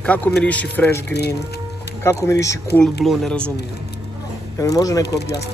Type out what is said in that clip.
Kako miriši Fresh Green, kako miriši Cool Blue, ne razumijem. Ja mi može neko objasniti?